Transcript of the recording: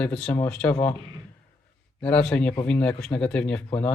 Wytrzymałościowo raczej nie powinno jakoś negatywnie wpłynąć.